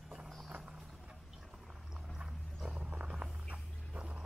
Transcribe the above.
(no speech)